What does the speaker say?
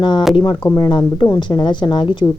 Ready ಮಾಡ್ಕೊಂಬಿಡೋಣ ಅಂದ್ಬಿಟ್ಟು ಹುಣ್ಸೆಹಣ್ಣೆಲ್ಲ ಚೆನ್ನಾಗಿ.